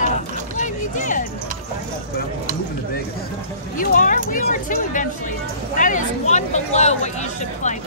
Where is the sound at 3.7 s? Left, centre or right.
Left.